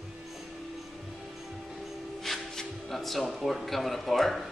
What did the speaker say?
Not so important coming apart.